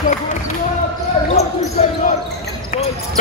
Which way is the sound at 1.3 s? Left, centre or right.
Left.